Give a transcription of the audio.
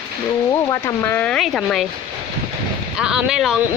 ดูว่าทำไมทำไม เอาแม่ลอง